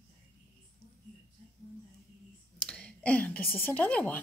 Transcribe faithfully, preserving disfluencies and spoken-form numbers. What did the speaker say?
And this is another one.